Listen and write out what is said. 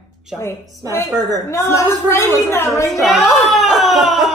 Wait, Smash Burger. No, I was writing that right now.